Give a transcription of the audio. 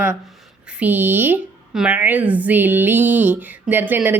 ஃபி மஅஸிலி. இந்த இடத்துல என்ன?